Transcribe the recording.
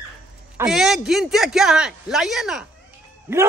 ए गिनते क्या है, लाइए ना।